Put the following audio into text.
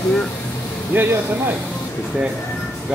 Here? Yeah, tonight. Is that?